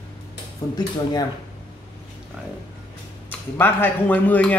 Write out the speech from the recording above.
Phân tích cho anh em. Đấy. Thì bát 2020 anh em.